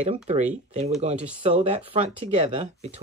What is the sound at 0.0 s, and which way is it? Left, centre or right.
Speech, right.